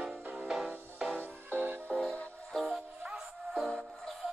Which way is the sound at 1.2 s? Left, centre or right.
Right.